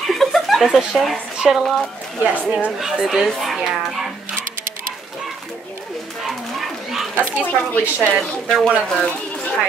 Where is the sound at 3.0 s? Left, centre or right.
Centre.